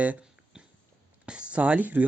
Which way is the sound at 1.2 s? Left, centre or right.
Right.